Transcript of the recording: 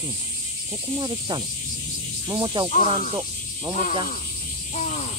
ここまで来たの。ももちゃん怒らんと。ももちゃん。